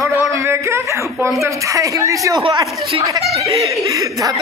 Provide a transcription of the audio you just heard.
ওর মেয়েকে 50টা ইংলিশে ওয়ার্ড শিখায় যাতে।